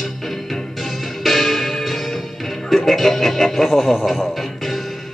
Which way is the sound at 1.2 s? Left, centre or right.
Centre.